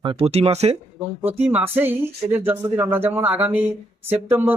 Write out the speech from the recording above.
মানে প্রতি মাসে? এবং প্রতি মাসেই এদের জন্মদিন আমরা যেমন আগামী সেপ্টেম্বর।